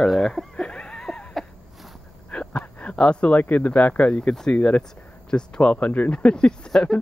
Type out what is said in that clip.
There. I also like in the background you can see that it's just 1,257.